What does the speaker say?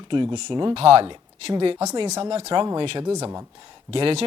Duygusunun hali. Şimdi aslında insanlar travma yaşadığı zaman gelecek